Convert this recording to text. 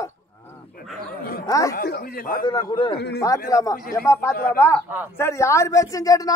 பாத்துக்கலாமா? எப்பா பாத்துக்கலாமா? சரி, யார் பேச்சும் கேட்டு.